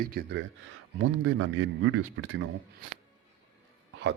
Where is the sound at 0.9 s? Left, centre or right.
Right.